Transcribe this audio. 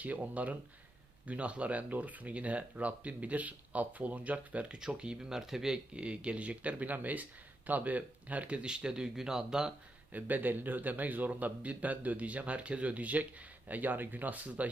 Onların günahları en doğrusunu yine Rabbim bilir, affolunacak. Belki çok iyi bir mertebeye gelecekler, bilemeyiz. Tabi herkes işlediği günahında bedelini ödemek zorunda. Ben de ödeyeceğim, herkes ödeyecek. Yani günahsız da